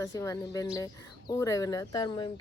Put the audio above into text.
શિવાની બેનને ઉરાવીને અત્યારમાં એમ.